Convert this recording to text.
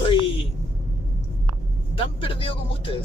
Estoy tan perdido como ustedes.